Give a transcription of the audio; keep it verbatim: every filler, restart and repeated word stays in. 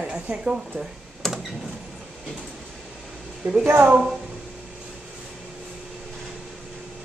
I can't go up there. Here we go.